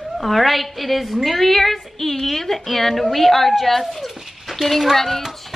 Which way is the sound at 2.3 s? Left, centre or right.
Centre.